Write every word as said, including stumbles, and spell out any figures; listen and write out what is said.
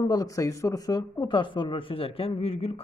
Ondalık sayı sorusu. Bu tarz soruları çözerken virgül